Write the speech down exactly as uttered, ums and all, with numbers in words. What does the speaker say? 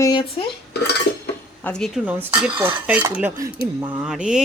হয়ে গেছে। আজকে একটু ননস্টিকের পটটাই করলাম। এ মারে।